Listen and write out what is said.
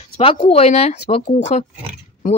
Спокойно, спокуха.